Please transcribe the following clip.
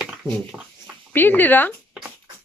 Hı. 1 lira.